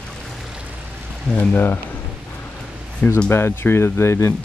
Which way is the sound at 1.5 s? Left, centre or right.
Left.